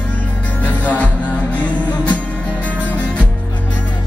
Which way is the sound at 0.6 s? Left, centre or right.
Left.